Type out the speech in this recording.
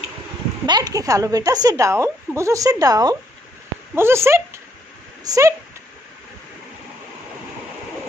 बैठ के खा लो बेटा, सिट डाउन बुझो, सिट डाउन बुझो, सिट सिट।